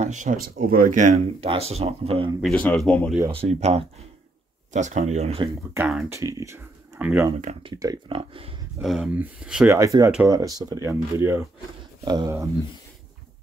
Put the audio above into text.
Although again, that's just not confirmed. We just know there's one more DLC pack. That's kind of the only thing we're guaranteed. And we don't have a guaranteed date for that. So yeah, I figured I'd talk about this stuff at the end of the video.